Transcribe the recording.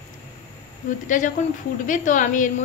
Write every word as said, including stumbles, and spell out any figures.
দুধটা যখন ফুটবে তো আমি এর মধ্যে।